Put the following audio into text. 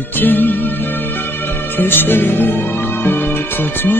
Bütün köşeleri tutmuş.